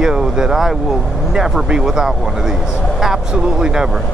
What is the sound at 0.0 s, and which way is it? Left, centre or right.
Speech, centre.